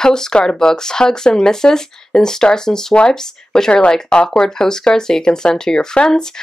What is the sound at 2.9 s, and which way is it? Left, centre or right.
Speech, left.